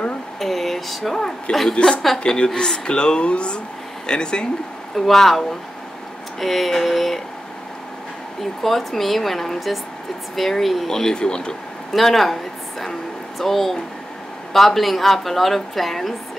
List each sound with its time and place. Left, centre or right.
0.4 s a woman's voice: centre; by 4.5 s left
4.9 s a woman's voice: centre
6.4 s a woman's voice: centre
8.4 s a woman's voice: centre
10.9 s a woman's voice: centre
11.9 s speech: centre
13.4 s a woman's voice: centre